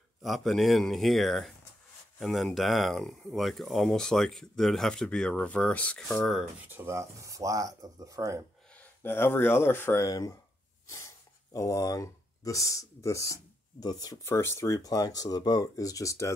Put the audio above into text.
Up and in here, and then down, like almost like there'd have to be a reverse curve to that flat of the frame. Now every other frame along the first three planks of the boat is just dead.